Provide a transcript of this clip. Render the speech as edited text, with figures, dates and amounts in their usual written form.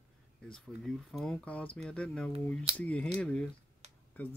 It's for you to phone calls me at that number when you see and hear this. Because